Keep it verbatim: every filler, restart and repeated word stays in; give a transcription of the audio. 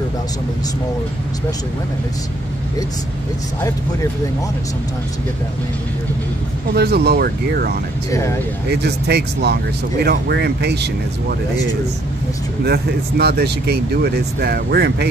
About some of these smaller, especially women. It's, it's, it's. I have to put everything on it sometimes to get that landing gear to move. Well, there's a lower gear on it too. Yeah, yeah. It just takes longer, so we Yeah. don't. We're impatient, is what it is. That's true. That's true. It's not that she can't do it. It's that we're impatient.